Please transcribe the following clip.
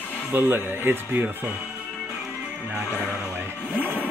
But look at it, it's beautiful. Now I gotta run away.